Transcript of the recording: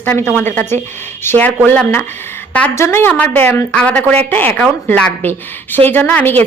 আমি তোমাদের কাছে শেয়ার করলাম না, তার জন্যই আমার আলাদা করে একটা অ্যাকাউন্ট লাগবে, সেই জন্য আমি।